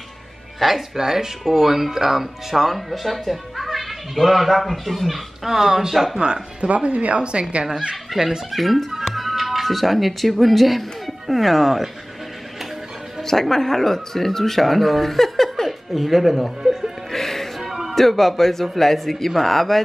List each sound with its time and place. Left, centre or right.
0.6 s speech: centre
6.1 s speech: right
6.7 s speech: right
7.9 s speech: centre
13.2 s speech: centre
17.1 s music: centre
17.6 s music: centre
17.9 s speech: centre